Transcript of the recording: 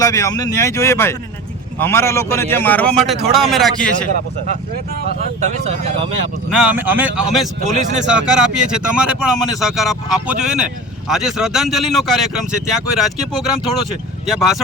લાવીએ. અમને ન્યાય જોઈએ ભાઈ. અમારા લોકોને ત્યાં મારવા માટે થોડા અમે રાખીએ છીએ. તમે સહકાર અમે આપો છો. ના, અમે પોલીસને સહકાર આપીએ છીએ, તમારે પણ અમને સહકાર આપવો જોઈએ ને. આજે શ્રદ્ધાંજલિનો કાર્યક્રમ છે, ત્યાં કોઈ રાજકીય પ્રોગ્રામ થોડો છે? ત્યાં ભાષણ.